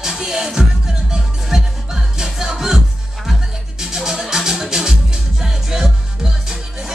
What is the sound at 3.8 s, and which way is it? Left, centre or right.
Music, centre.